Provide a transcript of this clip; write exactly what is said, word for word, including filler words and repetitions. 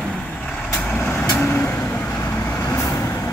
(no speech)